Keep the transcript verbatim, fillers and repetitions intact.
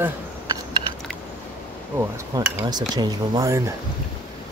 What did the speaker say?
Oh, that's quite nice. I changed my mind.